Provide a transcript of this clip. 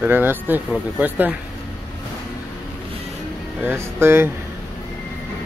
Miren este, lo que cuesta. Este.